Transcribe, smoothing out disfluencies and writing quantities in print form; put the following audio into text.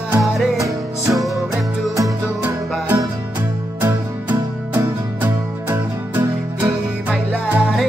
Sobre tu tumba y bailaré.